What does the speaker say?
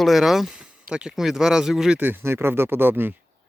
Cholera, tak jak mówię, dwa razy użyty najprawdopodobniej.